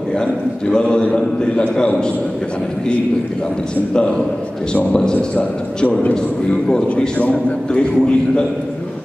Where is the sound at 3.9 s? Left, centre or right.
Centre.